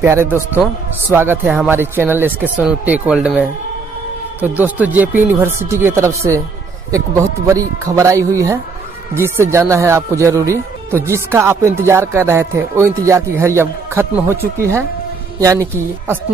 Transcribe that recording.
प्यारे दोस्तों, स्वागत है हमारे channel SK Sonu take world में। तो दोस्तों, जेपी यूनिवर्सिटी की तरफ से एक बहुत बड़ी खबर आई हुई है जिससे जाना है आपको जरूरी। तो जिसका आप इंतजार कर रहे थे वो इंतजार की घड़ी अब खत्म हो चुकी है, यानी कि।